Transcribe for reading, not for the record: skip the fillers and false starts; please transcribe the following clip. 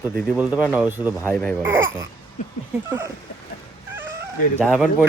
তো দিদি বলতে পারে না, ও শুধু ভাই ভাই বলে। তো জামা প্যান্ট।